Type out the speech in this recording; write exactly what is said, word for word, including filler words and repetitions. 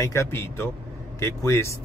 Hai capito che questi